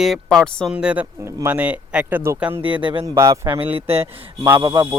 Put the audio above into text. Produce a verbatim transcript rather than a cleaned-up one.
পার্সনদের মানে একটা দোকান দিয়ে দেবেন বা ফ্যামিলিতে মা বাবা।